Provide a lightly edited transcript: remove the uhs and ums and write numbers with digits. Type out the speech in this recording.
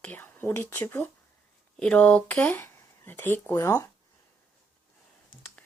오리튜브 이렇게 돼 있고요.